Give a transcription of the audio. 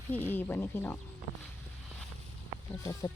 PE บัดนี้พี่น้อง ก็จะส